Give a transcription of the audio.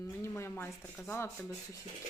Мені моя майстер казала, в тебе сухі.